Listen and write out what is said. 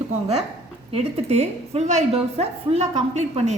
எடுத்துக்கோங்க. எடுத்துட்டு ஃபுல் வாயில் ப்ளவுஸை ஃபுல்லாக கம்ப்ளீட் பண்ணி.